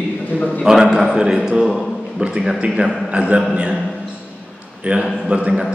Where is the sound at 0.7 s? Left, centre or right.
Centre.